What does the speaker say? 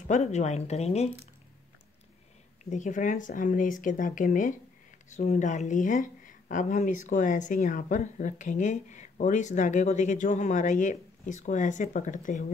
पर ज्वाइन करेंगे। देखिए फ्रेंड्स, हमने इसके धागे में सुई डाल ली है। अब हम इसको ऐसे यहाँ पर रखेंगे और इस धागे को देखिए जो हमारा ये, इसको ऐसे पकड़ते हुए।